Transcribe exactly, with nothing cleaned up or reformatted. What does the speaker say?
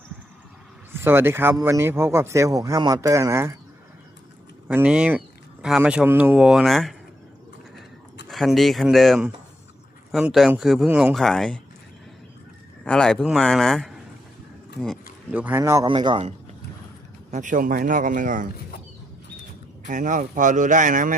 สวัสดีครับ วันนี้พบกับเซลหกห้ามอเตอร์นะ วันนี้พามาชมนูโวนะ คันดีคันเดิม เพิ่มเติมคือเพิ่งลงขาย อะไหล่เพิ่งมานะ นี่ดูภายนอกกันไปก่อน รับชมภายนอกกันไปก่อน ภายนอกพอดูได้นะไม่